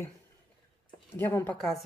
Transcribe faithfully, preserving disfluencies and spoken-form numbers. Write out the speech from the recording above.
Я вам показываю.